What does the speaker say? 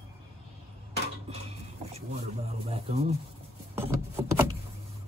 Put your water bottle back on.